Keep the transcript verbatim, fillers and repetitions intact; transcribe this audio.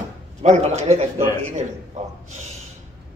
Sabagay, malaki na yun, kahit Yeah. inhale eh. Oh.